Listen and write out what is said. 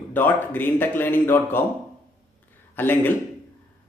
www.greentechlearning.com അല്ലെങ്കിൽ.